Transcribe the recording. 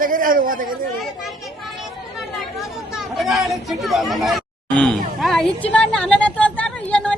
ఇచ్చిన అలానే తోలుతారు, ఇయ్యను.